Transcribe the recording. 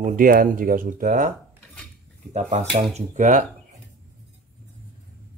Kemudian jika sudah, kita pasang juga.